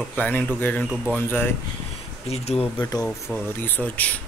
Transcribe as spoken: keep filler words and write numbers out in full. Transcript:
Planning to get into bonsai, please do a bit of uh, research.